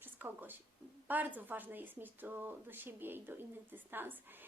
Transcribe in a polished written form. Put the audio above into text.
Przez kogoś. Bardzo ważne jest mieć do siebie i do innych dystans.